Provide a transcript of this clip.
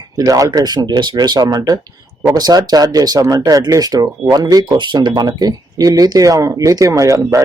ఇది ఆల్టరేషన్ చేసి వేసామంటే ఒకసారి ఛార్జ్ చేసామంటే at least 1 week వస్తుంది మనకి. ఈ లిథియం అయాన్.